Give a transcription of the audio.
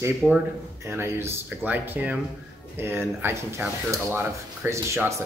Skateboard, and I use a Glidecam, and I can capture a lot of crazy shots that